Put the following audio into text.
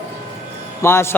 মাশাআল্লাহ।